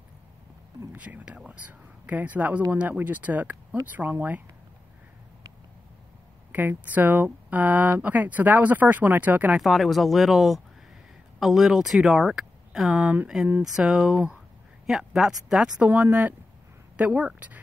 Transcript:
Let me show you what that was. Okay, so that was the one that we just took. Whoops, wrong way. Okay, so that was the first one I took, and I thought it was a little too dark. And so, yeah, that's the one that worked.